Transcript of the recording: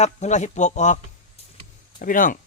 ครับเพิ่นว่าเห็ดปวกออก ครับพี่น้อง